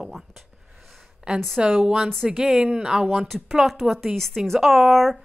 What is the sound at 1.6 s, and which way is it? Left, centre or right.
Speech, centre.